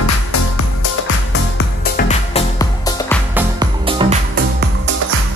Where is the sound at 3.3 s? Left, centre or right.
Centre.